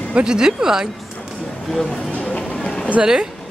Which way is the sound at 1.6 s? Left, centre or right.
Centre.